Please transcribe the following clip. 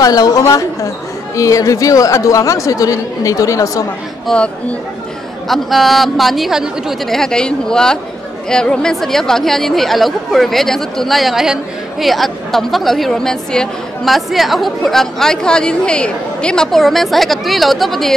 Lo awm a, i review a duh ang ang sawi turin nei turin lo sawm ang. Mahni khan u te nei khan ka inhmu a, romance a nih avang hianin hei a lo huphurh ve aniang chu tunlai angah hian hei a tam vak lo hi romance hi, mahse a huphurh ang ai khanin hei keimah pawh romance ah hian ka tui lo tawp a ni.